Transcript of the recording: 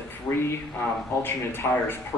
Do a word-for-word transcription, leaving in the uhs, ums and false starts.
Three um, alternate tires per.